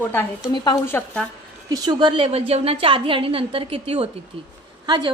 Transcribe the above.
आहे. तुम्ही पाहू शकता की शुगर लेवल जेवणाच्या आधी आणि नंतर किती होती ती. हा.